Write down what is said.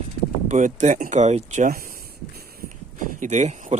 ഇപ്പോഴത്തെ കാഴ്ച ഇത്.